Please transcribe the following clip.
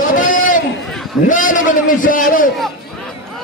సమయం 4 నిమిషాలు.